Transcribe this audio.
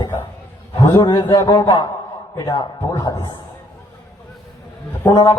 হুজুর রেজা বলবা এটা ভুল হাদিস। ওনারা।